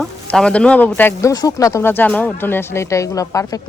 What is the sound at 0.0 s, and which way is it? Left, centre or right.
A woman's voice, centre.